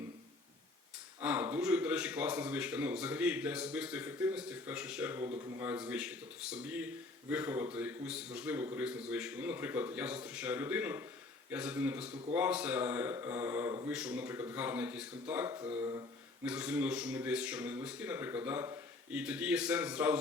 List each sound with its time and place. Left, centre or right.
1.2 s speech: centre
16.4 s speech: centre